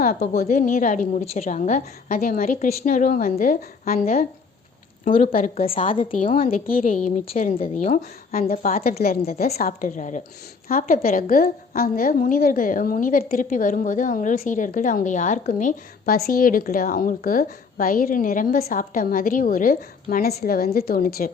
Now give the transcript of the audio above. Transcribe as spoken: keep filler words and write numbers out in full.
அப்போது நீராடி முடிச்சிடுறாங்க. அதே மாதிரி கிருஷ்ணரும் வந்து அந்த ஒரு பருக்க சாதத்தையும் அந்த கீரை மிச்சம் இருந்ததையும் அந்த பாத்திரத்தில் இருந்ததை சாப்பிட்டுடுறாரு. சாப்பிட்ட பிறகு அந்த முனிவர்கள் முனிவர் திருப்பி வரும்போது அவங்களோட சீடர்கள் அவங்க யாருக்குமே பசியே எடுக்கல. அவங்களுக்கு வயிறு நிரம்ப சாப்பிட்ட மாதிரி ஒரு மனசில் வந்து தோணுச்சு.